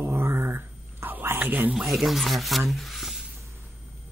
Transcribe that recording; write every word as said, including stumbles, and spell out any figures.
Or a wagon. Wagons are fun.